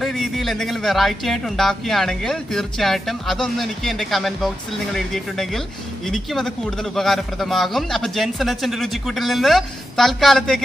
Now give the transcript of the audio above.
രീതിയിൽ എന്തെങ്കിലും വെറൈറ്റി ആയിട്ട് ഉണ്ടാക്കുകയാണെങ്കിൽ തീർച്ചയായിട്ടും അതൊന്ന് എനിക്ക് എന്റെ കമന്റ് ബോക്സിൽ നിങ്ങൾ എഴുതിയിട്ടുണ്ടെങ്കിൽ എനിക്കും അത് കൂടുതൽ ഉപകാരപ്രദമാകും. അപ്പൊ ജെൻസൺ അച്ഛന്റെ രുചിക്കൂട്ടിൽ നിന്ന് തൽക്കാലത്തേക്ക്.